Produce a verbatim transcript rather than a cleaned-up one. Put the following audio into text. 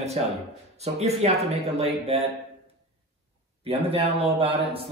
Tell you. So if you have to make a late bet, be on the down low about it and